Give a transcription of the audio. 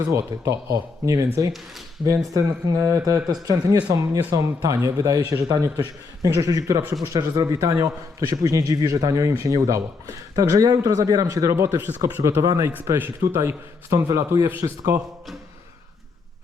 Zł, to o, mniej więcej. Więc te sprzęty nie są tanie. Wydaje się, że tanio ktoś, większość ludzi, która przypuszcza, że zrobi tanio, to się później dziwi, że tanio im się nie udało. Także ja jutro zabieram się do roboty, wszystko przygotowane, XPS-ik tutaj, stąd wylatuje wszystko.